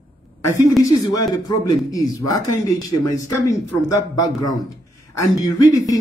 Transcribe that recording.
I think this is where the problem is. Ba Hakainde Hichilema is coming from that background, and you really think